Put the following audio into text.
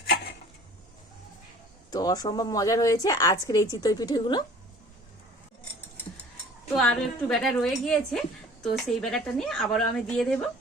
তো অসম্ভব মজার হয়েছে আজকের এই চিতই পিঠেগুলো। তো আরো একটু ব্যাটার রয়ে গিয়েছে, তো সেই ব্যাটারটা নিয়ে আবারও আমি দিয়ে দেব।